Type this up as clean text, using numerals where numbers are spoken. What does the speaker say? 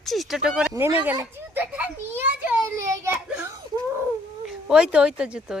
টোটো করে নেমে গেল। জুতোটা নিয়ে চলে গেল। ওই তো জুতো।